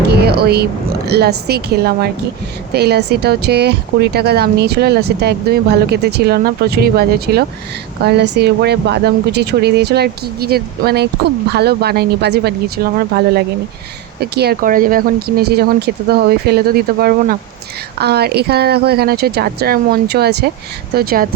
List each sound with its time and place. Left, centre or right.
0.1 s speech: right